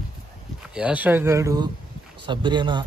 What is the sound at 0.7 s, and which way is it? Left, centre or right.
Speech, centre.